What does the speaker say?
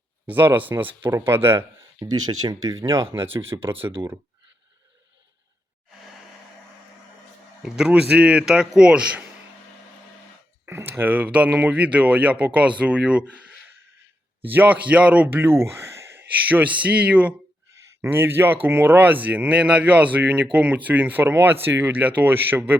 Зараз у нас пропаде більше, ніж півдня на цю всю процедуру. Друзі, також в даному відео я показую, як я роблю, що сію. Ні в якому разі не нав'язую нікому цю інформацію для того, щоб ви